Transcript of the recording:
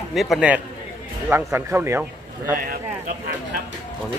นี่แผนก รังสรรค์ข้าวเหนียวนะครับ ใช่ครับกับผักครับ ตอนนี้